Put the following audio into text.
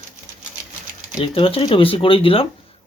দেখতে পাচ্ছেন, একটু বেশি করেই দিলাম।